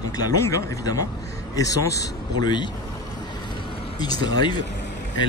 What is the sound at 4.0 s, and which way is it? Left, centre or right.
Speech, centre.